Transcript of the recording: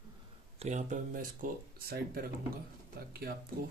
तो यहाँ पे मैं इसको साइड पे रखूँगा ताकि आपको।